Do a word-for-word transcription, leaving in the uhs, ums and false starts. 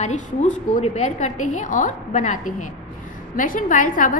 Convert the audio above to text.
Shoes को repair करते हैं और बनाते हैं। Mason while Sabar.